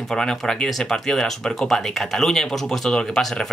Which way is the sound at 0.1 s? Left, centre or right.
Centre.